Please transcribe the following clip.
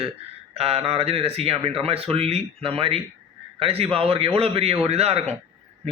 நான் ரஜினி ரசிகன் அப்படின்ற மாதிரி சொல்லி இந்த மாதிரி கடைசி இப்போ அவருக்கு எவ்வளோ பெரிய ஒரு இதாக இருக்கும்.